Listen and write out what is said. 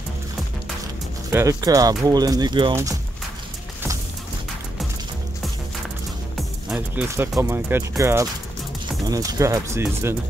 Little crab hole in the ground. Nice place to come and catch crab when it's crab season.